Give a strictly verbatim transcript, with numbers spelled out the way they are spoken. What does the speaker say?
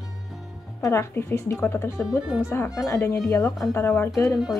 Para aktivis di kota tersebut mengusahakan adanya dialog antara warga dan polisi.